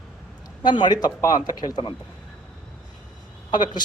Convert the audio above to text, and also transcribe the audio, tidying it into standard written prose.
ನಾನು ಮಾಡಿ ತಪ್ಪಾ ಅಂತ ಕೇಳ್ತಾನಂತೆ. ಆಗ ಕೃಷ್ಣ.